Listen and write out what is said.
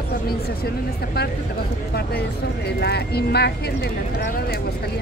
Tu administración en esta parte, te vas a ocupar de eso, de la imagen de la entrada de Aguascalientes.